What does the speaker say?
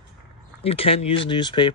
You can use newspaper.